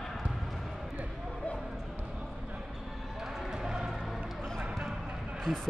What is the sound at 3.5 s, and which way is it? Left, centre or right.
Music, centre.